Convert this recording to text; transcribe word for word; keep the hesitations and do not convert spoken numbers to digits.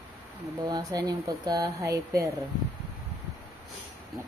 Nabawasan yung pagka-hyper.